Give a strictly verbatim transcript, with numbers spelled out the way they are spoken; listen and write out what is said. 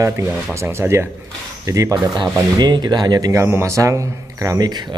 Tinggal pasang saja. Jadi pada tahapan ini kita hanya tinggal memasang keramik.